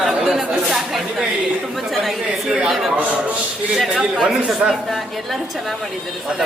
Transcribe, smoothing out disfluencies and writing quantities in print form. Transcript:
ನಗು ನಗು ಸಾಕಾಯ್ತು ನಮಗೆ. ತುಂಬಾ ಚೆನ್ನಾಗಿದೆ. ಸೂರ್ಯ ರಘು ಅವರು, ಜಗಪ್ಪ, ಸುಷ್ಮಿತಾ ಎಲ್ಲರೂ ಚೆನ್ನಾಗಿ ಮಾಡಿದ್ದಾರೆ ಸರ್.